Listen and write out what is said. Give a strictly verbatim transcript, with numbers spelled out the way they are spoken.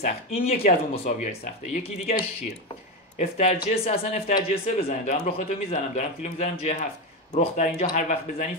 سخت. این یکی از اون مساوی های سخته. یکی دیگه چیه؟ F در جی سه. اصلا F در جی سه بزنید. دارم رختو می‌زنم، دارم فیلو می‌زنم جی هفت. رخ در اینجا هر وقت بزنی.